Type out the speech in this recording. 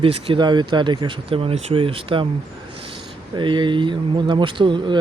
Скидав, Віталік, якщо ти мене чуєш, там на мосту.